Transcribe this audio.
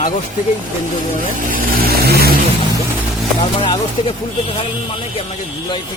August থেকেই ডেন্ড্রোবিয়ামের ফুল পেতে থাকবেন। তার মানে আগস্ট থেকে ফুল পেতে থাকবেন মানে কি আপনাকে জুলাই থেকে।